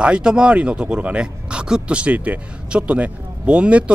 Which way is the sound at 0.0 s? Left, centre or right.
Centre.